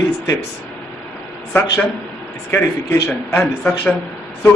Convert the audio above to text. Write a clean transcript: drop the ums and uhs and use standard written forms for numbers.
Steps: suction, scarification, and suction. So